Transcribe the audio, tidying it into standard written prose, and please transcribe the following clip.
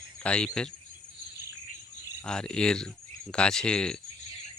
টাইপের। আর এর গাছে।